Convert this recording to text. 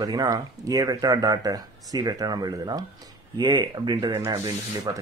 பார்த்தீங்கன்னா A vector dot C vector நம்ம எழுதலாம். ஏ அப்படின்றது என்ன அப்படின்னு சொல்லி.